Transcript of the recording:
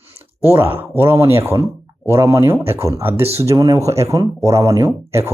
ওরা, ওরা মানে এখন, ওরা মানেও এখন। আদেসু যেমন এখন, ওরা মানেও এখন।